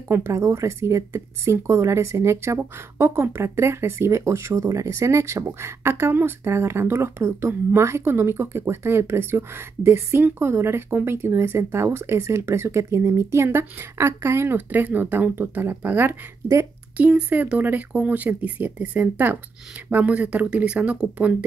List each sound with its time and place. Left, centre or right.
0.1 s speech: right
14.7 s speech: right